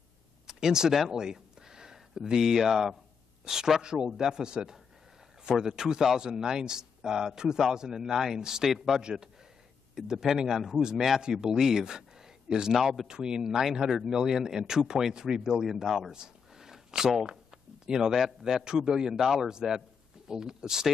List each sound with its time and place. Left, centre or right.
0.5 s a man's voice: centre
13.0 s a man's voice: centre